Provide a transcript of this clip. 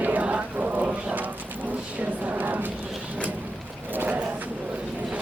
Matko Boża, módl się za nami grzesznymi, teraz i w godzinę.